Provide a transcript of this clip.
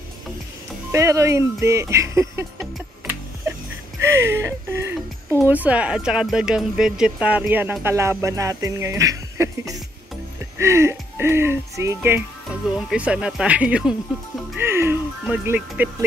Pero hindi. Pusa at saka dagang vegetarian ang kalaban natin ngayon, guys. Sige, mag-uumpisa na tayong magligpit.